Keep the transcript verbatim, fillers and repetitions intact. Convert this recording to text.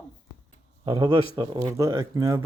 Arkadaşlar orada ekmeğe.